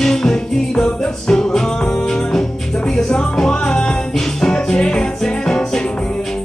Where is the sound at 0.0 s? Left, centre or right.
Centre.